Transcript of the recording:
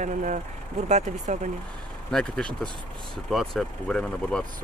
На борбата ви с огъня? Най-критичната ситуация по време на борбата с